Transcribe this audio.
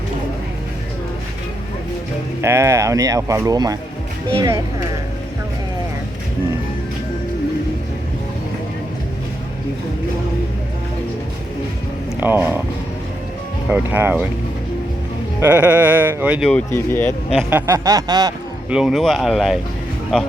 เออเอานี้เอาความรู้มา นี่เลยค่ะ ช่องแอร์ อืมอ๋อเข้าท่าเว้ย เออไว้ดู GPS ลุงนึกว่าอะไรอ๋อ